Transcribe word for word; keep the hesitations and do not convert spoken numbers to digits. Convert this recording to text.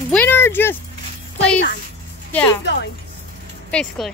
Winner just plays. Yeah. Keep going. Basically.